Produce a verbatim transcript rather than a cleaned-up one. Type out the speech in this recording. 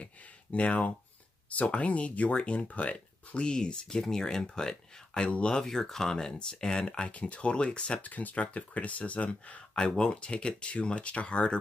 Now, so I need your input. Please give me your input. I love your comments, and I can totally accept constructive criticism. I won't take it too much to heart or